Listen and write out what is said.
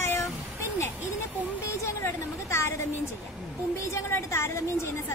പിന്നെ ഇതിനെ പുംബീജങ്ങളോട് നമുക്ക് താരതമ്യം ചെയ്യാം. പുംബീജങ്ങളോട് താരതമ്യം ചെയ്യുന്ന